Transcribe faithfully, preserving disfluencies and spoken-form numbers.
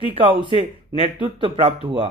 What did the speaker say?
का उसे नेतृत्व प्राप्त हुआ।